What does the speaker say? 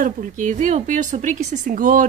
Πουλκίδη, ο οποίος το προίκησε στην κόρη.